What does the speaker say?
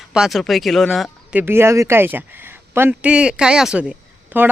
5 रुपये किलोनं ते बिया विकायच्या. पण ती काय असू दे, थोडा.